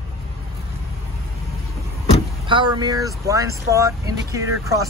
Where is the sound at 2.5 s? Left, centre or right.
Centre.